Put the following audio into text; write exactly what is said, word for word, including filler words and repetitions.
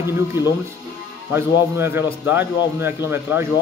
De mil quilômetros, mas o alvo não é velocidade, o alvo não é a quilometragem, o